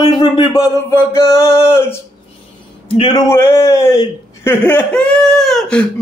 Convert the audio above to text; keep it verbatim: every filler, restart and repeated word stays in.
Away from me, motherfuckers! Get away!